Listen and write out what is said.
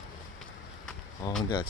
근데.